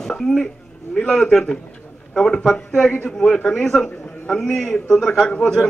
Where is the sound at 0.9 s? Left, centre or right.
Centre.